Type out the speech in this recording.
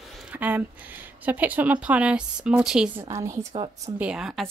So I picked up my partner's Maltesers and he's got some beer as